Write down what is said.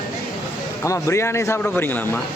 ஆமாம், பிரியாணி சாப்பிட போகிறீங்களாம்மா?